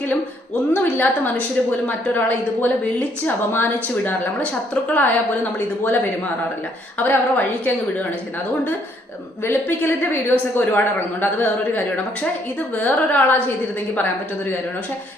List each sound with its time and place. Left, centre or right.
0.7 s a woman's voice: left
7.0 s a woman's voice: left
9.4 s a man's voice: left